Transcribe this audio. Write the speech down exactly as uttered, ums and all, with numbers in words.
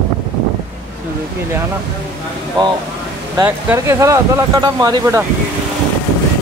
Suzuki लियाना और back करके सला चला कटा मारी बेटा।